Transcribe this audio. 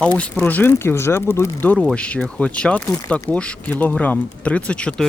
А ось пружинки вже будуть дорожчі, хоча тут також кілограм 34